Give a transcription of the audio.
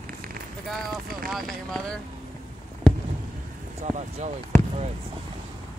The guy off of How I Met Your Mother. It's all about Joey from Friends.